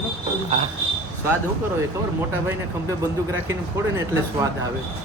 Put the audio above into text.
આ સ્વાદ શું કરો એ ખબર? મોટા ભાઈને ખંભે બંદૂક રાખીને ફોડે ને એટલે સ્વાદ આવે.